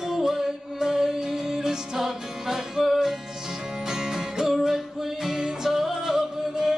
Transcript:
The white knight is talking backwards. The red queen's up with her.